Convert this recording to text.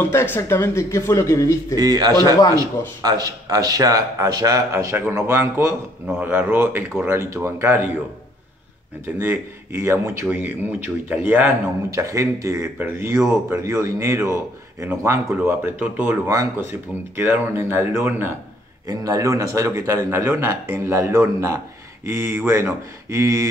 Contá exactamente qué fue lo que viviste con los bancos. Allá con los bancos nos agarró el corralito bancario, ¿me entendés? Y a muchos italianos, mucha gente perdió dinero en los bancos, lo apretó todos los bancos, se quedaron en la lona, ¿sabés lo que está en la lona? En la lona. Y bueno, y